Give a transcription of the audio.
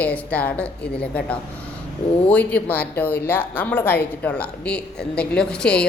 ടേസ്റ്റാണ് ഇതിൽ കേട്ടോ. ഒരു മാറ്റവും ഇല്ല. നമ്മൾ കഴിച്ചിട്ടുള്ള ഇനി എന്തെങ്കിലുമൊക്കെ ചെയ്യും.